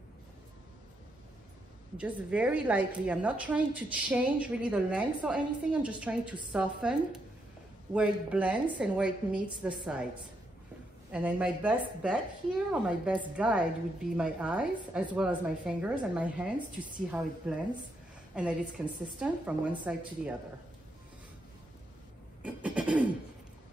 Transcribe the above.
Just very lightly. I'm not trying to change really the length or anything. I'm just trying to soften where it blends and where it meets the sides. And then my best bet here, or my best guide, would be my eyes as well as my fingers and my hands to see how it blends and that it's consistent from one side to the other.